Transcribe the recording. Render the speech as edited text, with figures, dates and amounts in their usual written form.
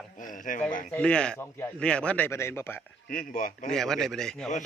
เออ ใส่บางๆ เนื้อ สองเทื่อ เนื้อบ่ทันได้ปานใดบ่ปะ บ่ เนื้อบ่ทันได้ปานใด เนื้อบ่